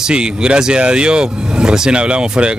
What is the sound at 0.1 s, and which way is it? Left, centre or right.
Speech, right.